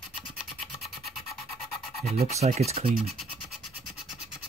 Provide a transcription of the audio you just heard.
It looks like it's clean.